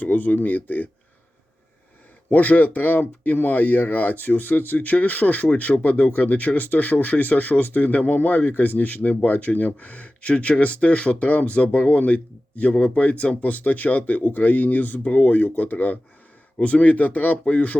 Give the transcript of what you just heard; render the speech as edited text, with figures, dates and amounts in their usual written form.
Зрозуміти. Може, Трамп і має рацію. Через що швидше впаде Україна? Через те, що в 66-й нема Мавіка з нічним баченням, чи через те, що Трамп заборонить європейцям постачати Україні зброю, котра... Розумієте, Трамп повів, що